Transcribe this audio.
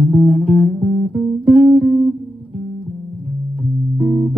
(no speech)